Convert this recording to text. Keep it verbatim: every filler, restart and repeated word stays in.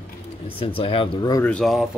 And since I have the rotors off,